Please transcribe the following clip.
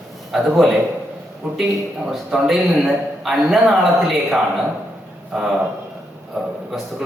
അതുപോലെ കുട്ടി തൊണ്ടയിൽ നിന്ന് അന്നനാളത്തിലേക്കാണ് വസ്തുക്കൾ.